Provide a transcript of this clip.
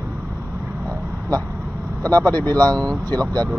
Nah, kenapa dibilang cilok jadul?